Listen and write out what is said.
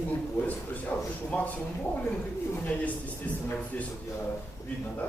Google поиск. То есть я вот пишу максимум боулинг, и у меня есть, естественно, вот здесь вот я видно, да,